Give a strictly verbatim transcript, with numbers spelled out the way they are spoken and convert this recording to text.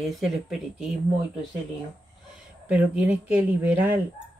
Es el espiritismo y todo ese lío. Pero tienes que liberar.